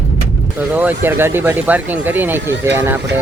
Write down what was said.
તો જો અત્યારે ગાડી બાડી પાર્કિંગ કરી નાખી છે અને આપણે.